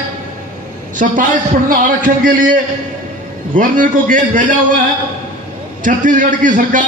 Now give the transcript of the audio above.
27% आरक्षण के लिए गवर्नर को केस भेजा हुआ है। छत्तीसगढ़ की सरकार।